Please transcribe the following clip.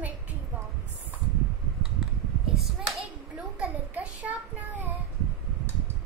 Geometry box. इसमें एक blue colour का शार्पनर है।